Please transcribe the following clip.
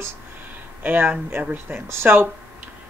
and everything. So